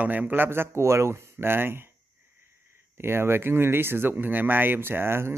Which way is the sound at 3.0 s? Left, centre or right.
Right.